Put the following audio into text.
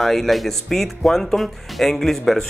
LiteSpeed Quantum English version.